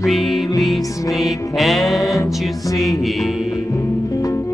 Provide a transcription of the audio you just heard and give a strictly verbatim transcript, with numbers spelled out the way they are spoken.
Release me, can't you see?